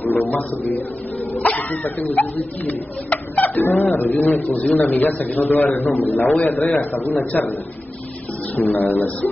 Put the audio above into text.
Lo más que... ¿Qué culpa tengo? Yo soy tigre. Claro, yo me conseguí una amigaza que no te va a dar el nombre. La voy a traer hasta alguna charla. Es una de las